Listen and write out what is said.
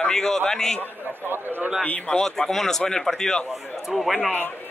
Amigo Dani, ¿cómo nos fue en el partido? Estuvo bueno.